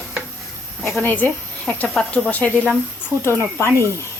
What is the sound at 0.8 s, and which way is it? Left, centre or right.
Speech, left.